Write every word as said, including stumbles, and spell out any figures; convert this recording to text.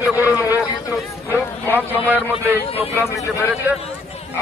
করুন, ও কিন্তু খুব কম সময়ের মধ্যে এই প্রোগ্রাম নিতে পেরেছে।